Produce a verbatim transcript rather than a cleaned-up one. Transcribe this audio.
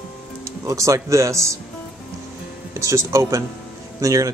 It looks like this. It's just open. And then you're gonna